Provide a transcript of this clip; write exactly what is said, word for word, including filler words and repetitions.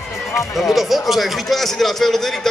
Dat moet dan Volker zijn. Griet Klaas inderdaad, tweehonderddrie.